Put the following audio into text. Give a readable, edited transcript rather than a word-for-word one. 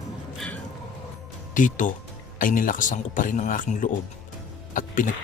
Dito ay nilakasan ko pa rin ang aking loob at.